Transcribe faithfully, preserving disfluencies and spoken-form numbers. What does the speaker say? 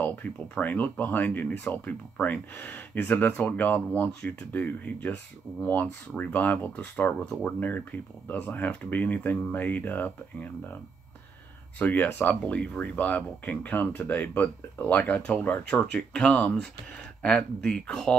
People praying. Look behind you, and he saw people praying. He said that's what God wants you to do. He just wants revival to start with ordinary people. It doesn't have to be anything made up. And um, so, yes, I believe revival can come today. But like I told our church, it comes at the cost.